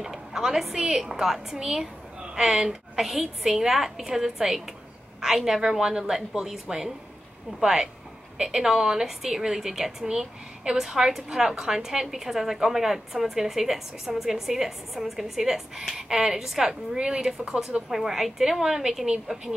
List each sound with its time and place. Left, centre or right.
0.0 s a woman's voice: centre